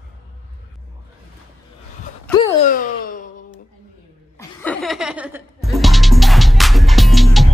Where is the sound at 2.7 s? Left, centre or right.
Left.